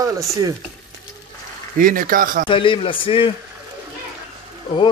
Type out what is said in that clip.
לסיר. הנה ככה, סלים לסיר.